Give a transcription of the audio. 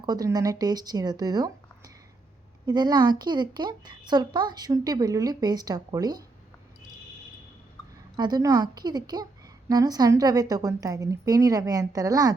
ಹಾಕೋದ್ರಿಂದನೇ taste ಇರೋದು ಇದು. ಇದೆಲ್ಲ ಹಾಕಿ ಇದಕ್ಕೆ ಸ್ವಲ್ಪ ಶುಂಠಿ ಬೆಳ್ಳುಳ್ಳಿ ಪೇಸ್ಟ್ ಹಾಕ್ಕೊಳ್ಳಿ. ಅದನ್ನು ಹಾಕಿ ಇದಕ್ಕೆ ನಾನು ಸಣ್ಣ ರವೆ ತೊಗೊತಾ ಇದ್ದೀನಿ, ಪೇಣಿ ರವೆ ಅಂತಾರಲ್ಲ.